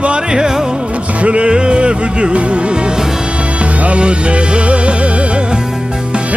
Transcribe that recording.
Else could ever do. I would never.